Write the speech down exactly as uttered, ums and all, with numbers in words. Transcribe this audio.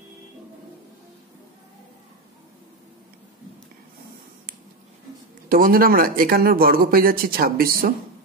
তো বন্ধুরা আমরা একান্নর বর্গ পেয়ে যাচ্ছি ছাব্বিশশো।